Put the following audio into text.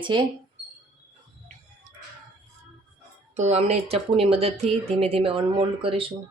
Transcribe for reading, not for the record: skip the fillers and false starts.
છે. તો અમને ચપ્પુની મદદથી ધીમે ધીમે અનમોલ્ડ કરીશું.